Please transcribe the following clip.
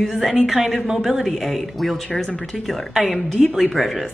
Uses any kind of mobility aid, wheelchairs in particular. I am deeply prejudiced.